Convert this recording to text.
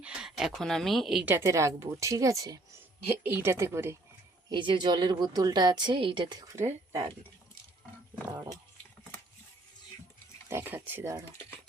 এখন আমি এইটাতে রাখবো, ঠিক আছে? এইটাতে করে, এই যে জলের বোতলটা আছে এইটাতে করে রাখবো। দাঁড়াও দেখাচ্ছি, দাঁড়াও।